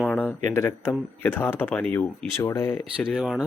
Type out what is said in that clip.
എൻ്റെ രക്തം യഥാർത്ഥ പാനീയവും. ഈശോയുടെ ശരീരമാണ്.